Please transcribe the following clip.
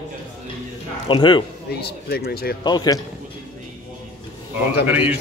On who? These Plague Marines here. Okay. One damage.